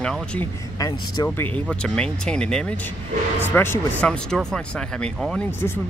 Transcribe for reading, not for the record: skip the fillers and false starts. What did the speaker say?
Technology and still be able to maintain an image, especially with some storefronts not having awnings. This would